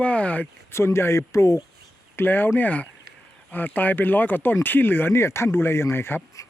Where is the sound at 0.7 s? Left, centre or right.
Left.